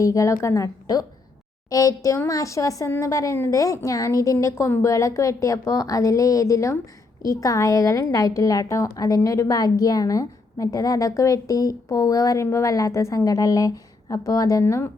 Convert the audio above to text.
തൈകളൊക്കെ നട്ടു. ഏറ്റവും ആശ്വാസം എന്ന് പറയുന്നത് ഞാനിതിന്റെ കൊമ്പുകളൊക്കെ വെട്ടിയപ്പോൾ അതിലേതിലും ഈ കായകൾ ഉണ്ടായിട്ടില്ല കേട്ടോ. അതന്നെ ഒരു ഭാഗ്യമാണ്. മറ്റേത് അതൊക്കെ വെട്ടി പോവുക പറയുമ്പോൾ വല്ലാത്ത സങ്കടമല്ലേ. അപ്പോൾ അതൊന്നും.